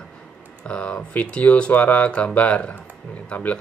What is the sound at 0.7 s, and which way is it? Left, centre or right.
Speech, centre.